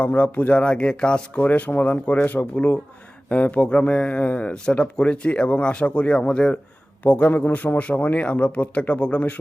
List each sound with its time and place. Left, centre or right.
0.0 s a man's voice: left
1.5 s a man's voice: left
7.0 s a man's voice: left